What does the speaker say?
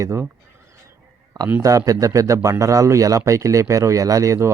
అంత పెద్ద పెద్ద బండరాళ్ళు ఎలా పైకి లేపారో ఎలా లేదో.